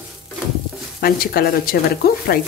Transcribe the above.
మంచి కలర్ వచ్చే వరకు ఫ్రై.